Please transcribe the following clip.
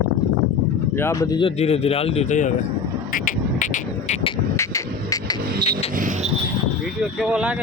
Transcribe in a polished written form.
એટલે આ બધી જો ધીરે ધીરે હાલતી થઈ હવે. વિડીયો કેવો લાગે?